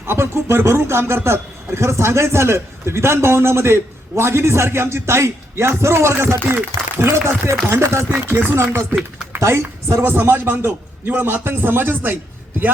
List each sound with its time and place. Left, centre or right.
0.1 s a man's voice: right
9.4 s a woman's voice: right
10.0 s a man's voice: right